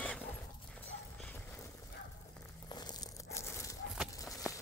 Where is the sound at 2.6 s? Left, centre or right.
Left.